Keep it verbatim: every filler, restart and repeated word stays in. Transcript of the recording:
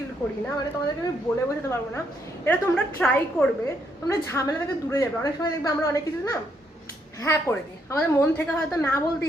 করি না, মানে তোমাদেরকে আমি বলে বোঝাতে পারবো না। এটা তোমরা ট্রাই করবে, তোমরা ঝামেলা থেকে দূরে যাবে। অনেক সময় দেখবে আমরা অনেক কিছু না হ্যাঁ করে দিই, আমাদের মন থেকে হয়তো না বলতে।